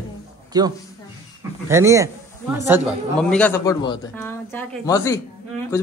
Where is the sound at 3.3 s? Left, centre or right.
Centre.